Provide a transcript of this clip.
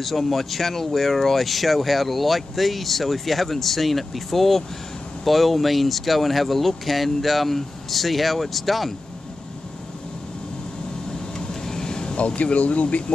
On my channel where I show how to light these, so if you haven't seen it before, by all means go and have a look and see how it's done. I'll give it a little bit